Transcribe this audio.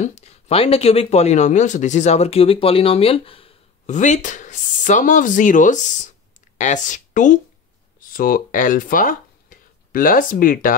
Find a cubic polynomial. So this is our cubic polynomial with sum of zeros as 2. So alpha plus beta.